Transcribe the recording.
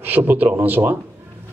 सुपुत्र हुनुहुन्छ उहाँ।